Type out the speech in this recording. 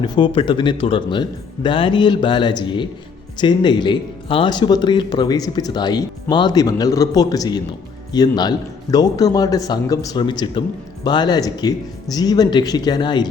അനുഭവപ്പെട്ടതിനെ തുടർന്ന് ഡാനിയേൽ ബാലാജിയെ ചെന്നൈയിലെ ആശുപത്രിയിൽ പ്രവേശിപ്പിച്ചതായി മാധ്യമങ്ങൾ റിപ്പോർട്ട് ചെയ്യുന്നു. എന്നാൽ ഡോക്ടർമാരുടെ സംഘം ശ്രമിച്ചിട്ടും ബാലാജിക്ക് ജീവൻ രക്ഷിക്കാനായില്ല.